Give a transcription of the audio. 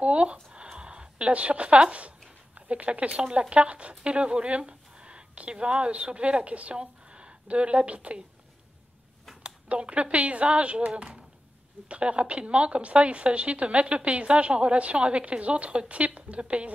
Pour la surface, avec la question de la carte et le volume, qui va soulever la question de l'habité. Donc le paysage, très rapidement, comme ça, il s'agit de mettre le paysage en relation avec les autres types de paysages.